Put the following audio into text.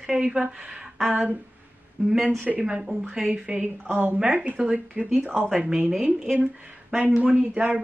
Geven aan mensen in mijn omgeving. Al merk ik dat ik het niet altijd meeneem in mijn money diary.